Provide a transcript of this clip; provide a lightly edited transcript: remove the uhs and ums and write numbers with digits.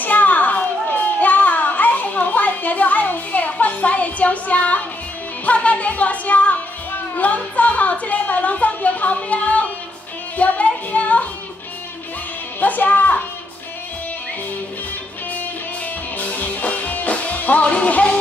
声呀，爱兴旺发，定著爱有这个发财的掌声，拍甲这大声，拢总吼，这礼拜拢总著头标，著买票，多谢。予你。